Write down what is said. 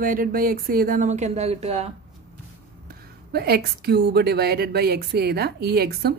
Divided by X ചെയ്താൽ നമുക്ക് എന്താ കിട്ടുക? X cube divided by x ചെയ്താൽ ഈ എക്സും.